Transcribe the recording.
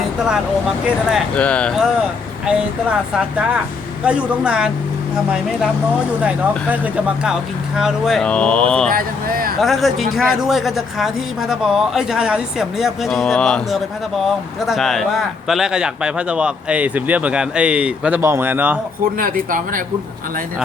ตลาดโอมาร์เก็ตนั่นแหละ เออ เออ ไอตลาดซาจ้าก็อยู่ตรงนานทำไมไม่รับเนาะอยู่ไหนเนาะก็คือจะมากล่าวกินข้าวด้วย อ๋อ เสียดายจังเลยอ่ะ แล้วถ้าเกิดกินข้าวด้วยก็จะค้างที่พัทบองเอ้ยจะค้างที่เสียมเรียบเพื่อที่จะล่องเรือไปพัทบองก็ตั้งใจว่า ตอนแรกก็อยากไปพัทบองเอ้ยสิมเรียบเหมือนกันเอ้ยพัทบองเหมือนกันเนาะ คุณน่ะติดต่อไม่ได้คุณอะไรเนี่ย